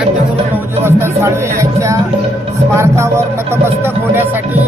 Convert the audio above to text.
क्रांतिगुरू लहुजी वस्ताद साळवे यांच्या स्मारकावर नतमस्तक होण्यासाठी.